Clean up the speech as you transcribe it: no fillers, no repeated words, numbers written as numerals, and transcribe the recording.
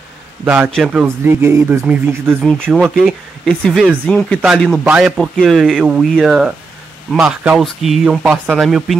Da Champions League aí 2020-2021, ok? Esse Vzinho que tá ali no Bayern é porque eu ia marcar os que iam passar, na minha opinião.